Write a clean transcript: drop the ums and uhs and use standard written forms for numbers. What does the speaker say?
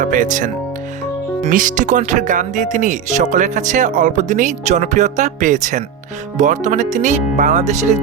পেয়েছেন। মিষ্টি কণ্ঠের গান দিয়ে তিনি সকলের কাছে অল্পদিনেই জনপ্রিয়তা পেয়েছেন। বর্তমানে তিনি বাংলাদেশের।